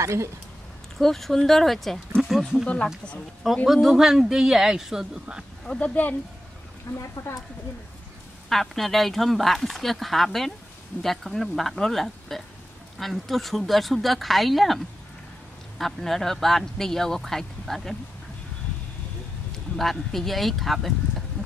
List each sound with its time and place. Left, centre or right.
0.0 s speech: right
0.9 s speech: centre
5.7 s speech: left
6.9 s speech: left
8.5 s speech: centre
15.8 s speech: centre
19.8 s speech: centre